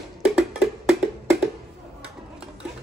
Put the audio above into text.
(no speech)